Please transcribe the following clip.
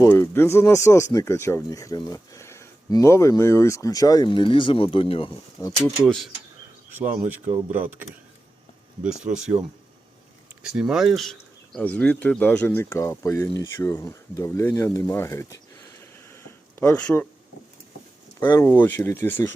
Бензонасос не качав ніхрена. Новий, ми його ісключаємо, не ліземо до нього. А тут ось шлангочка обратки. Быстросъём. Знімаєш, а звідти навіть не капає нічого. Давлення нема геть. Так що, в першу очередь, якщо